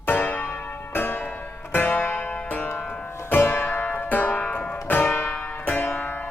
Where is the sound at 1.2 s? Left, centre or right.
Left.